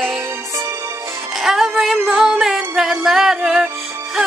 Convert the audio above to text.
Every moment red letter.